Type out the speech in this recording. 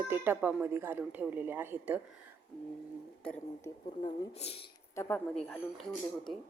ते टपामध्ये घालून ठेवलेले आहेत. तर मग ते पूर्ण मी टपामध्ये घालून ठेवले होते.